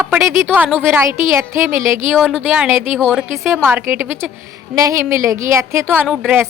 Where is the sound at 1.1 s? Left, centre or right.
Right.